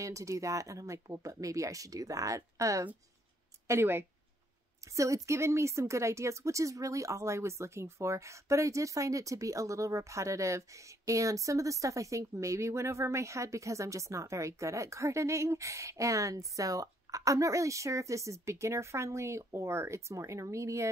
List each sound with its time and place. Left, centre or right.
0.0 s a woman's voice: right
3.6 s speech: right
4.9 s a woman's voice: right